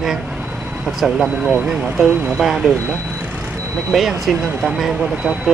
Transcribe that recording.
Ăn. Thật sự là mình ngồi ngay ngã tư, ngã ba đường đó, mấy bé ăn xin người ta mang qua cho cơm.